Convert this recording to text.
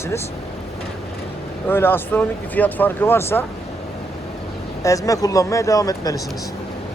Öyle astronomik bir fiyat farkı varsa ezme kullanmaya devam etmelisiniz.